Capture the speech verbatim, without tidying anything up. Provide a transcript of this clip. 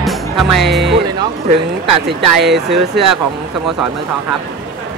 ทำไม ถึงตัดสินใจซื้อเสื้อของสโมสรเมืองทองครับ?